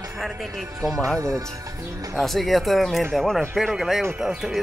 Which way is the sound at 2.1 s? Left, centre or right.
Centre.